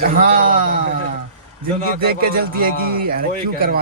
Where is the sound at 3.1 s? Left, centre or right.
Right.